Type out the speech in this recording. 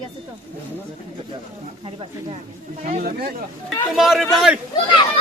Kumar bai.